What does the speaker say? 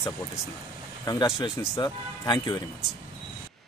Support ఇస్తున్నారు. Congratulations sir, thank you very much.